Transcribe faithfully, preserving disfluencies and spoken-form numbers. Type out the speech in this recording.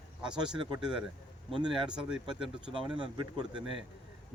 ಆಶ್ವಾಸನೆ ಕೊಟ್ಟಿದ್ದಾರೆ. ಮುಂದಿನ ಎರಡು ಸಾವಿರದ ಇಪ್ಪತ್ತೆಂಟು ಚುನಾವಣೆ ನಾನು ಬಿಟ್ಟು ಕೊಡ್ತೇನೆ.